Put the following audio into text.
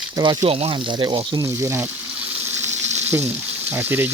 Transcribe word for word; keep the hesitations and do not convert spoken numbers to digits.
แต่ว่าช่วงว่างหันก็ได้ออกซุมืออยู่นะครับ ซึ่งอาจจะได้